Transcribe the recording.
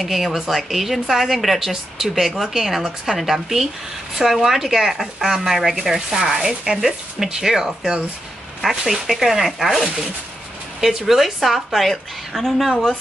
Thinking it was like Asian sizing, but it's just too big looking and it looks kind of dumpy. So I wanted to get my regular size, and this material feels actually thicker than I thought it would be. It's really soft, but I don't know, we'll